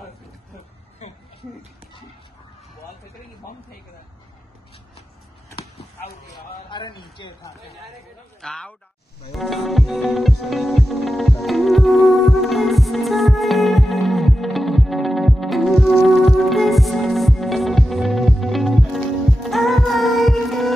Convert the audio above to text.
Ball फेंक रहे कि बम फेंक रहा है? आउट यार। अरे नीचे था। आउट।